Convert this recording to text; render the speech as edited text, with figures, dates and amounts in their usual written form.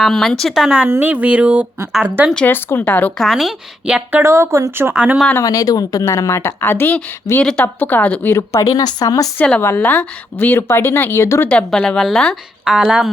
మంచితనాన్ని వీరు అర్థం చేసుకుంటారు. కానీ ఎక్కడో కొంచెం అనుమానం అనేది ఉంటుందన్నమాట. అది వీరి తప్పు కాదు, వీరు పడిన సమస్యల వల్ల, వీరు పడిన ఎదురు దెబ్బల వల్ల అలా.